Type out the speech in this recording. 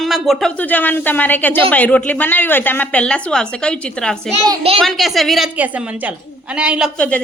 ગોઠવતું જવાનું તમારે કે જો ભાઈ, રોટલી બનાવી હોય તો આમાં પહેલા શું આવશે? કયું ચિત્ર આવશે? કોણ કહેશે? વિરાજ કહેશે મને. ચાલ, અને અહીં લખતો જજે.